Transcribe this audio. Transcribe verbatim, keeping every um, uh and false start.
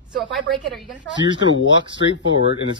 So if I break it, are you gonna try? So you're just gonna walk straight forward and it's